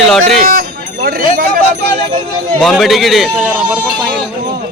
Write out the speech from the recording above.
Lottery, Bombay ticket.